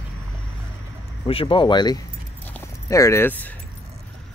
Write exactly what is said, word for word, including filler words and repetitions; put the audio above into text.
Where's your ball, Wiley? There it is.